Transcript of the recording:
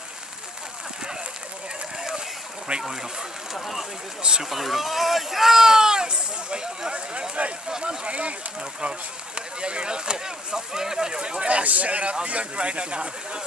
Great ride up. Super ride up. No probs.